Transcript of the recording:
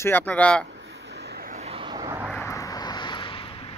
আপনারা।